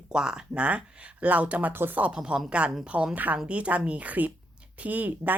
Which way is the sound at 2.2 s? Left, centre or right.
Right.